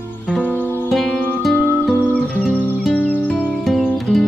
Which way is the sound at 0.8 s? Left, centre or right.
Centre.